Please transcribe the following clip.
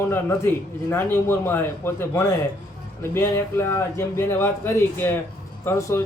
નથી, હજી નાની ઉંમરમાં છે, પોતે ભણે છે. અને બેન એકલા, જેમ બેને વાત કરી કે 300.